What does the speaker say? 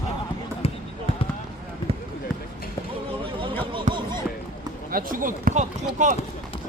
아, 주고 컷, 주고 컷.